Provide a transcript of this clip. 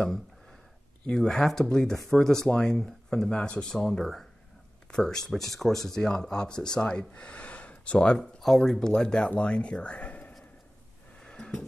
You have to bleed the furthest line from the master cylinder first, which of course is the opposite side. So I've already bled that line here.